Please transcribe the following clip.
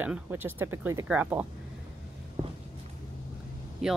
Which is typically the grapple. You'll